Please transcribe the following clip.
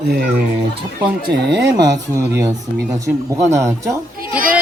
네, 첫 번째 마술이었습니다. 지금 뭐가 나왔죠?